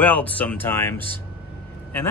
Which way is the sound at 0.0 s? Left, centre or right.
Centre.